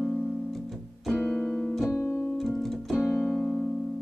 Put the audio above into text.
(no speech)